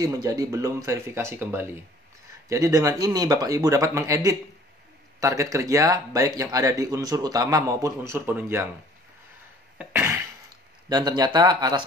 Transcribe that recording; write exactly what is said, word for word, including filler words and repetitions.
Menjadi belum verifikasi kembali. Jadi dengan ini Bapak Ibu dapat mengedit target kerja baik yang ada di unsur utama maupun unsur penunjang. Dan ternyata atas